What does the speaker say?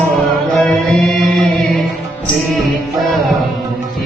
Ganesh.